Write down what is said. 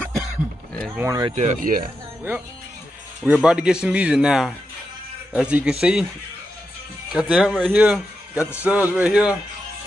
There's one right there, yeah. Well, we're about to get some music now. As you can see, got the amp right here, got the subs right here.